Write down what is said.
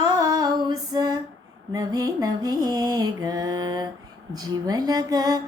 पाऊस नव्हे नव्हे ग, जिवलग.